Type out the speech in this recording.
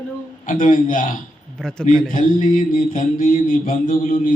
అర్థమైందా? నీ తల్లి, నీ తండ్రి, నీ బంధువులు, నీ